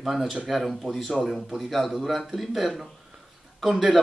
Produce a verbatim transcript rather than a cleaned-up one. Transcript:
Vanno a cercare un po' di sole e un po' di caldo durante l'inverno, con della